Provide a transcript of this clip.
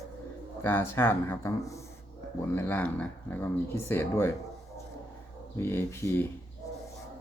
กาชาดนะครับ ทั้ง บนและล่างนะ แล้วก็มีพิเศษด้วย VIP.